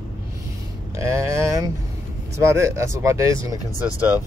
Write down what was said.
And that's about it. That's what my day is going to consist of.